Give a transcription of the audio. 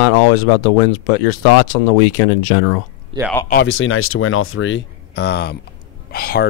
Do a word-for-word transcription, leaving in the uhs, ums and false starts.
Not always about the wins, but your thoughts on the weekend in general. Yeah, obviously nice to win all three. Um, hard.